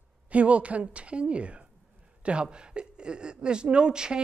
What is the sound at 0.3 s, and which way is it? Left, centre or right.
A woman's voice, right.